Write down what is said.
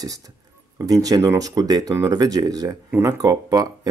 Vincendo uno scudetto norvegese, una coppa e